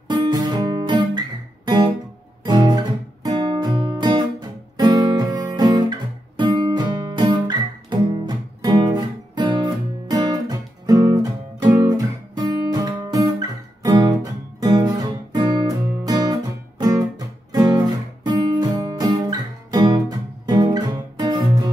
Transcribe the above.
(no speech)